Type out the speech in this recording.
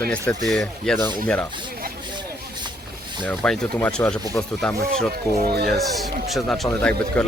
To niestety jeden umiera. Nie wiem, pani tu tłumaczyła, że po prostu tam w środku jest przeznaczony tak jakby tylko.